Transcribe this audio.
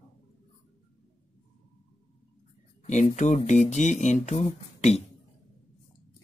Into dg into T.